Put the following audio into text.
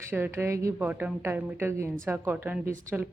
Shirt رہے گی، bottom 2.5 metre Giza cotton digital.